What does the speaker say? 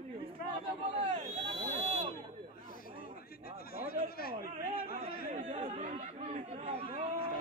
Agora é nóis.